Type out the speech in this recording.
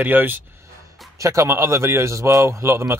Videos. Check out my other videos as well. A lot of them are